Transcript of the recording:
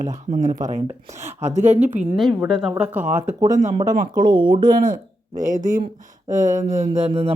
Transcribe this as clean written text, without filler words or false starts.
എന്നിങ്ങനെ പറയുന്നുണ്ട്. അത് കഴിഞ്ഞ് പിന്നെ ഇവിടെ നമ്മുടെ കാട്ടിക്കൂടെ നമ്മുടെ മക്കൾ ഓടുകയാണ്. വേദയും എന്താണ്.